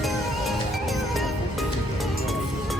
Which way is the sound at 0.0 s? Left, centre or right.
Centre.